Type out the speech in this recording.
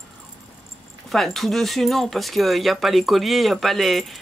Enfin, tout dessus non, parce qu'il n'y a pas les colliers, il n'y a pas les.